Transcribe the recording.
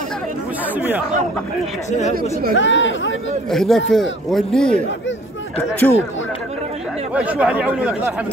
و600. هنا في وني التوب. شي واحد يعاونوك الله يرحمه.